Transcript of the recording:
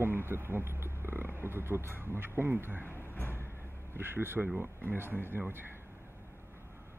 Комната, вот тут, вот это вот наша комната. Решили свадьбу местные сделать.